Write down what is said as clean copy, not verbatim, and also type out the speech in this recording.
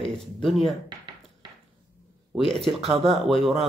الدنيا، ويأتي القضاء ويراد.